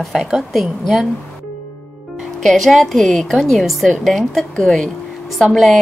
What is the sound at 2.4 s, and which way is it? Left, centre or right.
A woman's voice, centre.